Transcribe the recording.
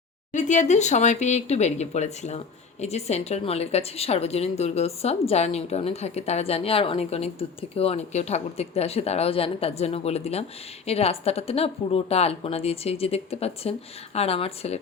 তৃতীয়ার দিন সময় পেয়ে একটু বেরিয়ে পড়েছিলাম। এই যে সেন্ট্রাল মলের কাছে সার্বজনীন দুর্গোৎসব, যারা নিউ টাউনে থাকে তারা জানে, আর অনেক অনেক দূর থেকেও অনেকেও ঠাকুর দেখতে আসে তারাও জানে, তার জন্য বলে দিলাম। এই রাস্তাটাতে না পুরোটা আলপনা দিয়েছে, এই যে দেখতে পাচ্ছেন। আর আমার ছেলে।